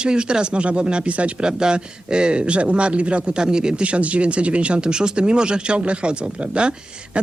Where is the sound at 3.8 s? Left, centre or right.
Right.